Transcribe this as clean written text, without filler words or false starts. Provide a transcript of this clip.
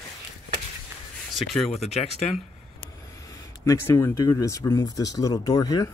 Secure it with a jack stand. Next thing we're going to do is remove this little door here.